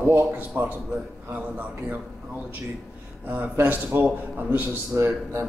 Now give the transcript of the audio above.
Walk as part of the Highland Archaeology Festival, and this is the